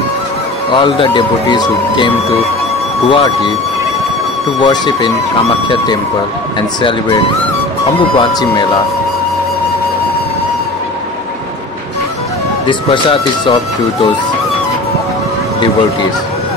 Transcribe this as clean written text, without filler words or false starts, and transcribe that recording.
All the devotees who came to Guwahati to worship in Kamakhya temple and celebrate Ambubachi Mela. This Prasad is served to those devotees.